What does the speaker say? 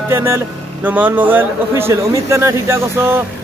چینل نعمان مغل آفیشل۔ امید کرنا ٹھیک ٹھاک ہوسو۔